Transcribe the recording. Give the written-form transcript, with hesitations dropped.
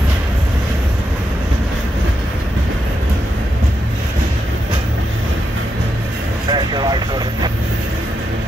Pass your lights over.